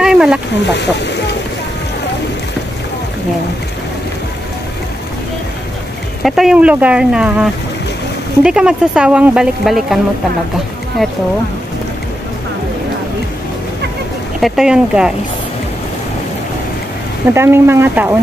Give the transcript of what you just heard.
Ay, malaking bato. Yan. Ito yung lugar na hindi ka magsasawang balik-balikan mo talaga. Ito. Ito yun, guys. Madaming mga tao.